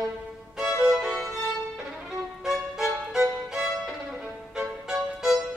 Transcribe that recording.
(no speech)